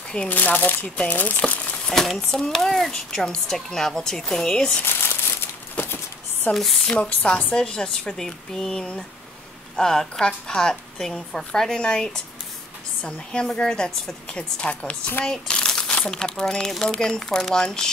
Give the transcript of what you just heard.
Cream novelty things, and then some large drumstick novelty thingies. Some smoked sausage, that's for the bean crock pot thing for Friday night. Some hamburger, that's for the kids' tacos tonight. Some pepperoni, Logan for lunch.